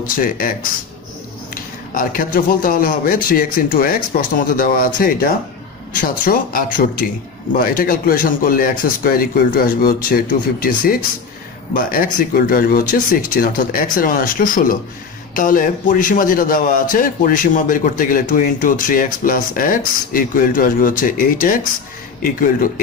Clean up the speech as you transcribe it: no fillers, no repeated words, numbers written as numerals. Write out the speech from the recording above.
হচ্ছে এক্স। আর ক্ষেত্রফল তাহলে হবে 3x into x, প্রশ্ন মতে দেওয়া আছে এটা 768, বা এটা ক্যালকুলেশন করলে x square equal to আসবে হচ্ছে 256, বা x equal to আসবে হচ্ছে 16, অর্থাৎ এক্স এর মান আসলো 16। তাহলে পরিসীমা যেটা দেওয়া আছে, পরিসীমা বের করতে গেলে 2 into 3x plus x equal to আসবে হচ্ছে 8x equal to.